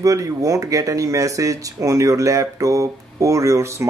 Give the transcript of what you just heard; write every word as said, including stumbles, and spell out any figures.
You won't get any message on your laptop or your smartphone.